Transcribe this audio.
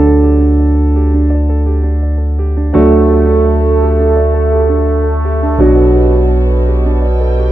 (no speech)